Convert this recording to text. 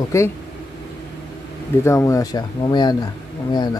Okay? Dito na muna siya. Mamaya na. Mamaya na.